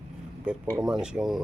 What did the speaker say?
Performance yung.